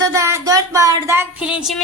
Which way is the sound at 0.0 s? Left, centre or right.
Centre.